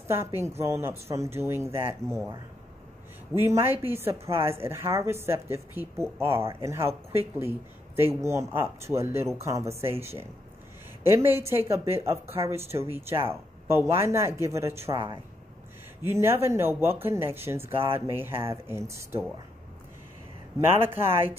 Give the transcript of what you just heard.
Stopping grown-ups from doing that more. We might be surprised at how receptive people are and how quickly they warm up to a little conversation. It may take a bit of courage to reach out, but why not give it a try? You never know what connections God may have in store. Malachi.